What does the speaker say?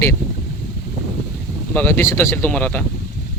बघा, दिसत असेल तुम्हाला आता.